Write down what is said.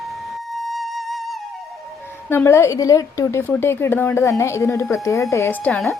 നമ്മൾ ഇതിൽ ട്യൂട്ടി ഫ്രൂട്ടിയൊക്കെ ഇടുന്നതുകൊണ്ട് തന്നെ ഇതിനൊരു പ്രത്യേക ടേസ്റ്റാണ്.